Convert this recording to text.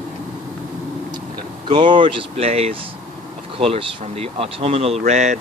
We've got a gorgeous blaze of colours from the autumnal red.